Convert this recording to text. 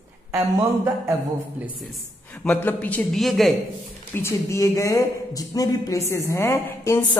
among the above places. मतलब पीछे दिए गए जितने भी प्लेसेस हैं, इन।